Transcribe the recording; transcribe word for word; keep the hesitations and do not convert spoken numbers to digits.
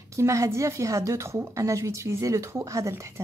كيما هادية فيها deux trous, أنا je vais utiliser le trou هذا لتحت.